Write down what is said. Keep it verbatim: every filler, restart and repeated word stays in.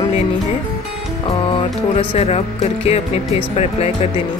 लेनी है और थोड़ा सा रब करके अपने फेस पर अप्लाई कर देनी।